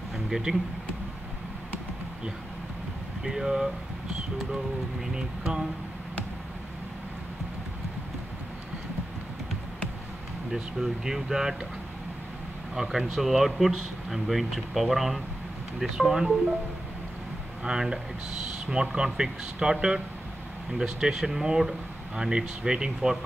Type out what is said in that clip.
I'm getting, yeah, clear sudo minicom. This will give that console outputs. I'm going to power on this one, and it's smart config started in the station mode, and it's waiting for